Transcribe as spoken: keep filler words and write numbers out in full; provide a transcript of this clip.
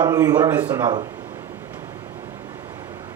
వివరణ ఇస్తున్నారు.